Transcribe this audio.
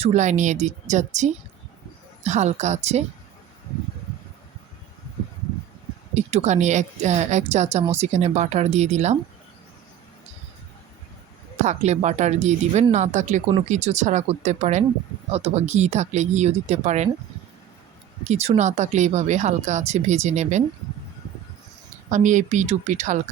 চুলায় নিয়ে যাচ্ছি, হালকা আছে। একটুখানি এক চা চামচ এখানে বাটার দিয়ে দিলাম। থাকলে বাটার দিয়ে দিবেন, না থাকলে কোনো কিছু ছাড়া করতে পারেন, অথবা ঘি থাকলে ঘিও দিতে পারেন। কিছু না থাকলে এইভাবে হালকা আছে ভেজে নেবেন। আমি এই পিঠ উপিঠ হালকা।